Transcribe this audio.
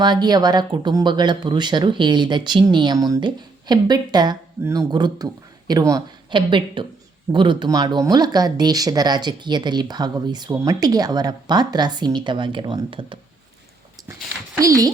ಅವರ ಕುಟುಂಬಗಳ ಪುರುಷರು ಹೇಳಿದ ಚಿಹ್ನೆಯ ಮುಂದೆ ಹೆಬ್ಬೆಟ್ಟನ್ನು ಗುರುತು ಇರುವ ಹೆಬ್ಬೆಟ್ಟು ಗುರುತು ಮಾಡುವ ಮೂಲಕ ದೇಶದ ರಾಜಕೀಯದಲ್ಲಿ ಭಾಗವಹಿಸುವ ಮಟ್ಟಿಗೆ ಅವರ ಪಾತ್ರ ಸೀಮಿತವಾಗಿರುವಂಥದ್ದು. ಇಲ್ಲಿ.